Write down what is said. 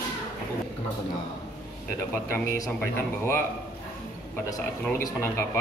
Kenapa? Ya, dapat kami sampaikan bahwa pada saat kronologis penangkapan.